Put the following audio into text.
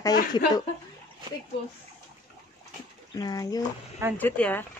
Kayak gitu. Tikus. Nah, yuk lanjut ya.